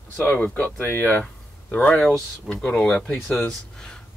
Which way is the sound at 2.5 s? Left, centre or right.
Centre.